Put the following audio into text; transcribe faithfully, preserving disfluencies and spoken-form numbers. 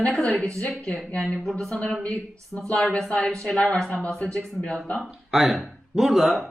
Ne kadar geçecek ki? Yani burada sanırım bir sınıflar vesaire bir şeyler var. Sen bahsedeceksin birazdan. Aynen. Burada.